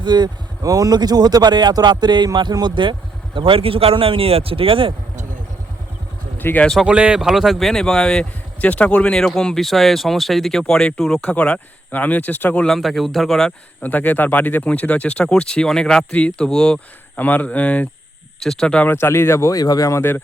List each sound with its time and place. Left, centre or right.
0.0 s speech: right
0.6 s speech: right
4.7 s speech: right
6.3 s speech: left
6.8 s speech: centre
7.2 s speech: centre; by 12.6 s left
12.6 s speech: centre
13.8 s speech: left
17.2 s speech: left
18.3 s speech: centre
18.9 s speech: left
20.0 s speech: left